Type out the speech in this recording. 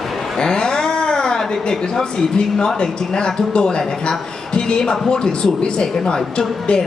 เด็กๆจะชอบสี pink เนาะแต่จริงๆน่ารักทุกตัวแหละนะครับ ทีนี้มาพูดถึงสูตรพิเศษกันหน่อยจุดเด่น